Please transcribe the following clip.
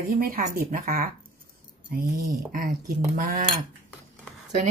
ที่ไม่ทานดิบนะคะ นี่กินมาก ส่วน